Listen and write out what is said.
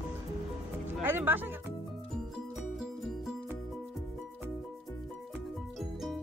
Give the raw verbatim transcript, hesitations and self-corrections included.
একদিন বাসায়।